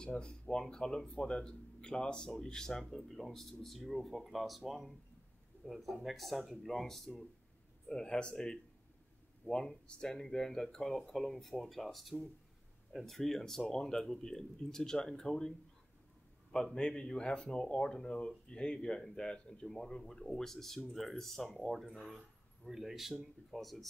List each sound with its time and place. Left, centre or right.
0.2 s speech: centre
7.9 s speech: centre
16.7 s speech: centre